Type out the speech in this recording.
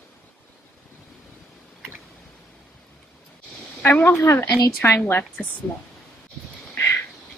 I won't have any time left to smoke.